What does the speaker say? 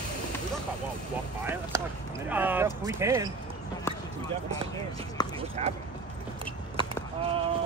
We don't walk by it. That's like a minute and a half ago. We can. We definitely can. What's happening?